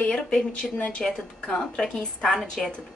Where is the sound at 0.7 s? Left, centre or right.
Left.